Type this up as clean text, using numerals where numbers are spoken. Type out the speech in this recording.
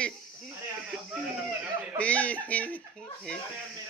अरे अब मेरा नंबर, अब मेरा। अरे अब मेरा।